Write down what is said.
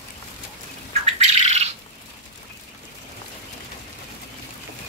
(no speech)